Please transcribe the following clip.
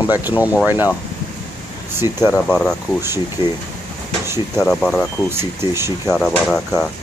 Back to normal right now. Sitara baraku shike. Shitara baraku site shikara baraka.